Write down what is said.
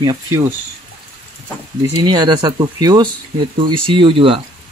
Punya fuse. Di sini ada satu fuse, yaitu ECU juga.